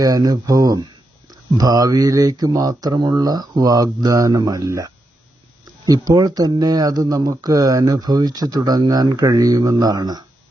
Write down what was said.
അനുഭവം ഭാവിയിലേക്ക് മാത്രമുള്ള വാഗ്ദാനമല്ല. ഇപ്പോൾ തന്നെ അത് നമുക്ക് അനുഭവിച്ചു തുടങ്ങാൻ കഴിയുമെന്നാണ്.